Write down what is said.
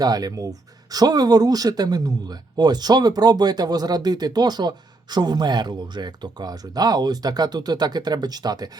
Далі, мов, що ви ворушите минуле? Ось, що ви пробуєте возродити то, що вмерло вже, як то кажуть. Да? Ось така тут так і треба читати.